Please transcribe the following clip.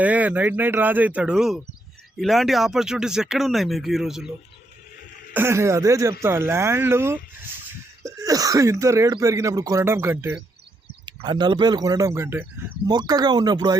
Night night రాజు అవుతాడు. ఇలాంటి opportunities ఎక్కడ ఉన్నాయి మీకు ఈ రోజుల్లో? అదే చెప్తా, ల్యాండ్లు ఇంత రేటు పెరిగినప్పుడు కొనడం కంటే, ఆ 40,000 కొనడం కంటే మొక్కగా ఉన్నప్పుడు.